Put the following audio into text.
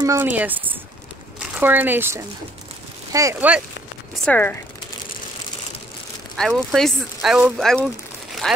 Ceremonious coronation. Hey, what? Sir. I will.